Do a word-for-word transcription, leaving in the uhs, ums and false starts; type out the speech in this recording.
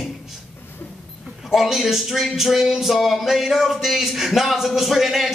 Our leader street dreams are made of these. Nas, it was written and